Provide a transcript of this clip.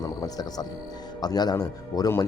നമുക്ക് മനസ്സിലാക്കാൻ സാധിക്കും. അതിനാലാണ് ഓരോ.